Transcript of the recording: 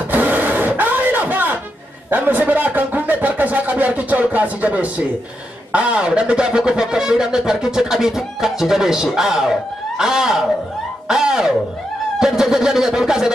Dhaayi lafaa. Namni si biraa kan kufne harka isaa qabii harkicha ol kaasi jabeessi. Aaw, namni gaafa kufu akka hin miidhamne harkicha qabiitii kaasi jabeessi. Aaw, aaw, aaw. Jedhi, jedhi, jedhi, jedhi, ol kaasi.